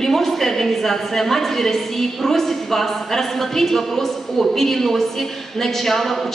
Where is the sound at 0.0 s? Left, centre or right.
Centre.